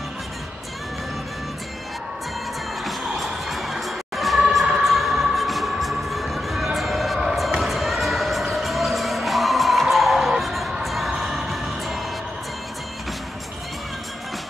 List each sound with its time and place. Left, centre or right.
2.8 s music: centre